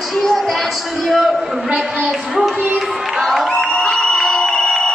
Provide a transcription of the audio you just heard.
Gio Dance Studio Reckless Rookies aus Hamburg.